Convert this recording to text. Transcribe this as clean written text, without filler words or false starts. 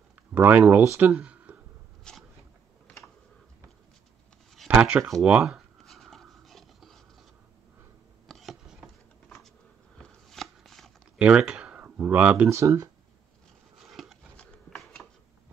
Brian Rolston, Patrick Roy, Eric Robinson.